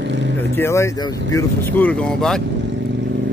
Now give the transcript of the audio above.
Got a tail light. That was a beautiful scooter going by.